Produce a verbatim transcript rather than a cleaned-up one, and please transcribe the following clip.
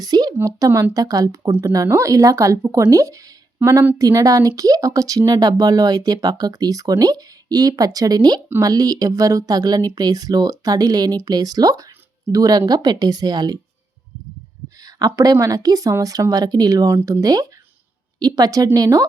మొత్తం అంతా కలుపుకుంటున్నాను. ఇలా కలుపుకొని మనం తినడానికి ఒక చిన్న డబ్బాలో అయితే పక్కకు తీసుకొని ఈ పచ్చడిని మళ్ళీ ఎవ్వరు తగలని ప్లేస్లో, తడి లేని ప్లేస్లో దూరంగా పెట్టేసేయాలి. అప్పుడే మనకి సంవత్సరం వరకు నిల్వ ఉంటుంది. ఈ పచ్చడి నేను.